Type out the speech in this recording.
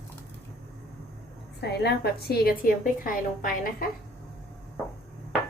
ใส่รากผักชีกระเทียมพริกไทยลงไปนะคะ